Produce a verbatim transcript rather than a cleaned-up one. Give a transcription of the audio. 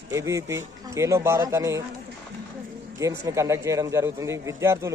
ABVP Khelo Bharat అని గేమ్స్ని conduct చేయడం జరుగుతుంది. విద్యార్థులు.